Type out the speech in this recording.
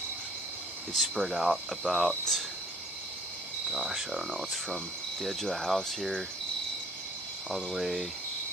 It's spread out about, gosh, I don't know, it's from the edge of the house here all the way.